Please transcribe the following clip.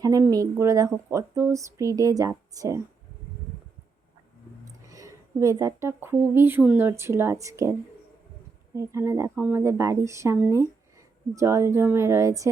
এখানে মেঘগুলো দেখো কত স্পিডে যাচ্ছে। ওয়েদারটা খুবই সুন্দর ছিল আজকের। এখানে দেখো আমাদের বাড়ির সামনে জল জমে রয়েছে।